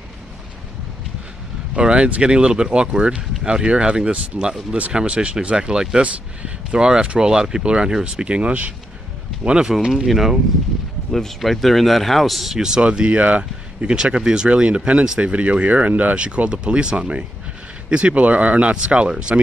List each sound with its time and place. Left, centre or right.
1.8 s speech: right
10.0 s speech: centre
12.8 s speech: right